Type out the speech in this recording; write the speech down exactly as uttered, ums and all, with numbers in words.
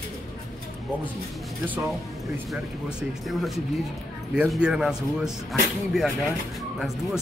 Bonzinho. Pessoal, eu espero que vocês tenham gostado desse vídeo. Leandro Vieira nas ruas, aqui em B H, nas duas.